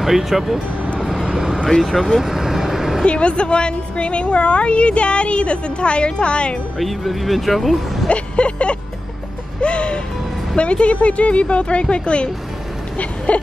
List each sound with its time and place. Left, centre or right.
0.0 s speech: centre
0.9 s vehicle: centre
1.3 s vehicle: centre
1.8 s speech: centre
2.2 s vehicle: centre
3.1 s a woman's voice: left
6.8 s speech: centre
8.1 s vehicle: left
9.6 s music: left
10.5 s a woman's voice: left
13.3 s speech: left